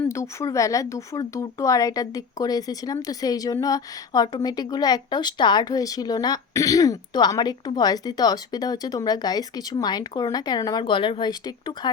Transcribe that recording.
দুপুরবেলা, দুপুর 2টো 2:30টার দিক করে এসেছিলাম, তো সেই জন্য অটোমেটিকগুলো একটাও স্টার্ট হয়েছিল না। তো আমার একটু ভয়েস দিতে অসুবিধা হচ্ছে, তোমরা গাইস কিছু মাইন্ড করো না, কেননা আমার গলার ভয়েসটা একটু খারাপ।